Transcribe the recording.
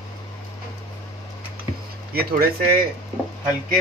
ये थोड़े से हल्के।